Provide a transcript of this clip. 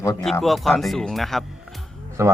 ที่กลัวความสูงนะครับ